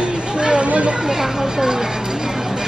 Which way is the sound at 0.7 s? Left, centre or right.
Right.